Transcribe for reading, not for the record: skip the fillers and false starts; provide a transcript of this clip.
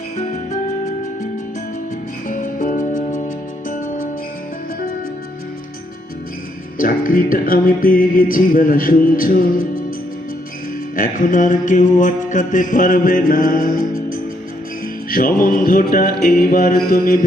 চাকরিটা আমি পেয়ে গেছি বেলা, শুনছো? এখন আর কেউ আটকাতে পারবে না। সম্বন্ধটা এইবার তুমি।